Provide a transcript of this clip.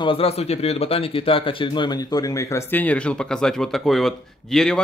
Здравствуйте, привет, ботаники. Итак, очередной мониторинг моих растений. Решил показать вот такое вот дерево.